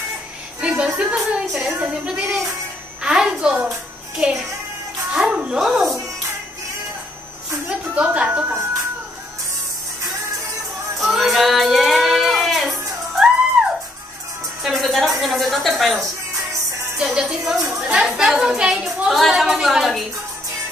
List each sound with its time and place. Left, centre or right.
0.6 s a sound: centre
0.9 s a woman's voice: centre
5.1 s music: centre
5.6 s a woman's voice: centre
7.6 s speech: right
11.0 s child singing: centre
14.6 s a woman's voice: centre